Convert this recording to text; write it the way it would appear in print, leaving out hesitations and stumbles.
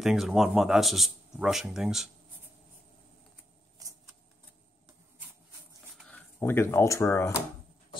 Things in 1 month. That's just rushing things. Only get an ultra rare.